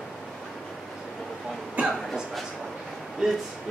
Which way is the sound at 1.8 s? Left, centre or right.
Right.